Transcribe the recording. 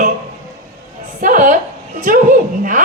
Sir, જો હું ના.